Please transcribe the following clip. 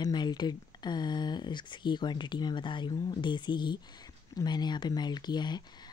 Melted इसकी quantity मैं बता रही हूँ, देसी घी मैंने यहाँ पे मेल्ट किया है।